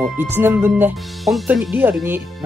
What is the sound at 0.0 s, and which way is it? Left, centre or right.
Speech, centre.